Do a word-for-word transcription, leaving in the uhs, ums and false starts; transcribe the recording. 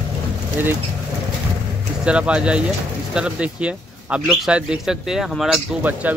ये देख, इस तरफ आ जाइए, इस तरफ देखिए, आप लोग शायद देख सकते हैं हमारा दो बच्चा।